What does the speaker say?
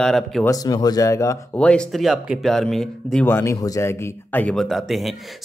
आपके वश में हो जाएगा, वह स्त्री आपके प्यार में दीवानी हो जाएगी। आइए बताते हैं।